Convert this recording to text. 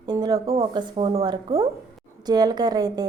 ఇందులోకి ఒక స్పూన్ వరకు జీలకర్ర అయితే.